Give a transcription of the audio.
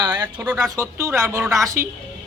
এক ছোটোটা 70 আর বড়টা 80।